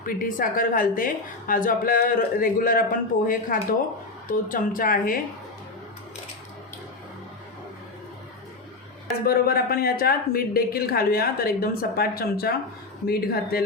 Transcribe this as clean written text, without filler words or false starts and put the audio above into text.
पिठी साखर घालते. हा जो आपला रेग्युलर आपण पोहे खातो तो चमचा आहे. त्याचबरोबर आपण ह्याच्यात मीठ देखील घालूया. तर एकदम सपाट चमचा मीठ घातलेला.